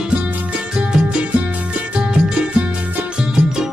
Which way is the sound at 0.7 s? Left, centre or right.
Centre.